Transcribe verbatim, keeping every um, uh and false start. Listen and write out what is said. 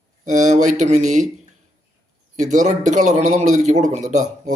Vitamin E, ഇത് red കളറാണ് നമ്മൾ ഇതിലേക്ക് കൊടുക്കുന്നത് കേട്ടോ.